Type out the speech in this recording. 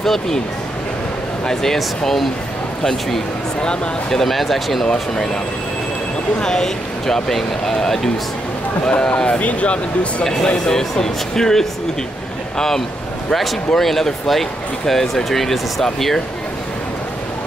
Philippines, Isaiah's home country. Salamat. Yeah, the man's actually in the washroom right now. Mabuhay. Dropping a deuce. But been dropping deuces on the plane though. Seriously. We're actually boarding another flight because our journey doesn't stop here.